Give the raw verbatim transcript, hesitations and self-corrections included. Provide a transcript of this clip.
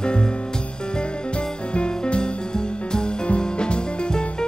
(no speech)